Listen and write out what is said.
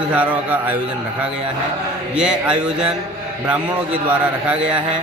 धारा का आयोजन रखा गया है। यह आयोजन ब्राह्मणों के द्वारा रखा गया है।